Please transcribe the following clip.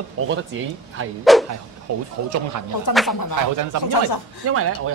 我覺得自己係好好中肯嘅，好真心係咪？係好真心，因為好真心。因為咧，我。